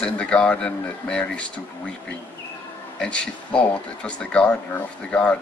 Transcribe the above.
In the garden that Mary stood weeping, and she thought it was the gardener of the garden.